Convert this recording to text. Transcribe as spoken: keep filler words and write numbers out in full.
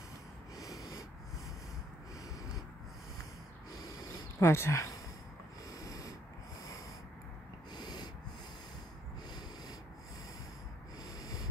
Weiter.